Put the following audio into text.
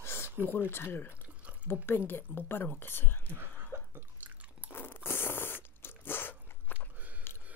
요거를 잘 못 뺀 게 못 빨아먹겠어요.